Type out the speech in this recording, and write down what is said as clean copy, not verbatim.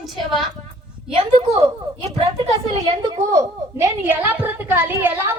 ఎందుకు ఈ బ్రతుకు అసలు ఎందుకు, నేను ఎలా బ్రతకాలి, ఎలా